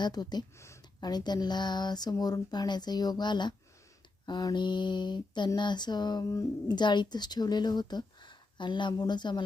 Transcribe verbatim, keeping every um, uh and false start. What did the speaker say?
राहत होते आणि त्यांना समोरून पाहण्याचा योग आला आणि त्यांना असं जाळीतच ठेवलेलं होतं आणि लांबूनच आम्हाला.